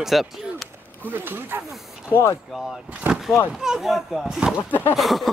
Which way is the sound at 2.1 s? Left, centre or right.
Left.